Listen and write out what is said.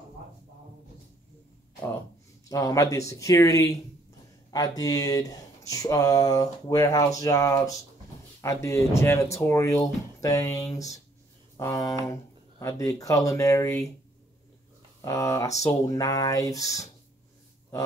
I did security. I did warehouse jobs. I did janitorial things. I did culinary. I sold knives.